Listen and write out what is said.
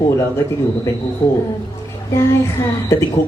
เราก็จะอยู่กันเป็นคู่ ได้ค่ะ แต่ติดคุก